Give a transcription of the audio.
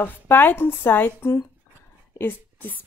Auf beiden Seiten ist das